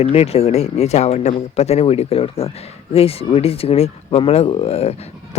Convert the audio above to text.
ഇട്ടിക്കണ്. ഇനി ചാവണ്ട, നമുക്ക് ഇപ്പം തന്നെ വെടിവെക്കൽ കൊടുക്കാം ഗൈസ്. വെടിച്ചിക്കണ്. അപ്പോൾ നമ്മളെ.